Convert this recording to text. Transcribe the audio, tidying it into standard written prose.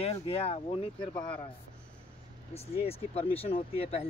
Jail गया वो नहीं फिर बाहर आया, इसलिए इसकी परमिशन होती है पहले।